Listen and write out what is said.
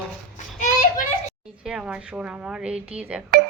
এই যে আমার সোনামা রেডি, দেখো।